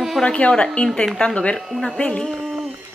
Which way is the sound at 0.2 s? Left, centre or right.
Centre.